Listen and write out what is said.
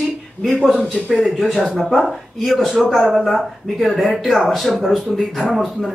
మీకోసం చెప్పేది జ్యోతిశాస్త్రం తప్ప ఈ యొక్క శ్లోకాల వల్ల మీకు డైరెక్ట్గా వర్షం కలుస్తుంది, ధనం వస్తుందని.